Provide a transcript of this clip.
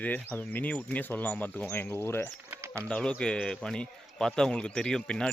அது மினி ஊட்டினே சொல்லலாம் பார்த்துக்கோங்க எங்கள் ஊரை. அந்த அளவுக்கு பனி பார்த்தா உங்களுக்கு தெரியும் பின்னாடி.